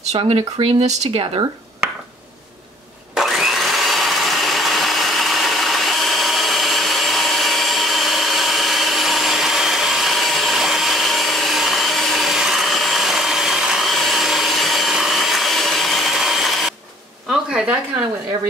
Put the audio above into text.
So I'm going to cream this together. Okay, that kind of went every